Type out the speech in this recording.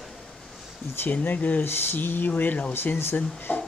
以前那个徐一辉老先生。